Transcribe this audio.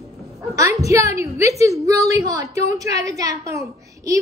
I'm telling you, this is really hot. Don't try this at home.